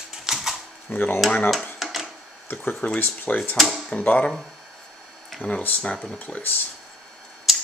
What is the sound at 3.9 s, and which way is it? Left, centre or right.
Speech, left.